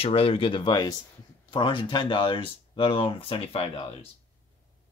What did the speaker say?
A rather good device for $110, let alone $75.